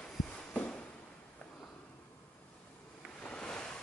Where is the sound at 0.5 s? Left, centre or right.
Left.